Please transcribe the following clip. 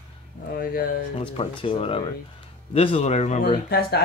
Oh my god. That's part 2, whatever. This is what I remember.